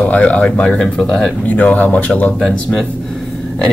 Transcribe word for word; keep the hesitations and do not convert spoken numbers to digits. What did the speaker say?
I, I admire him for that. You know how much I love Ben Smith.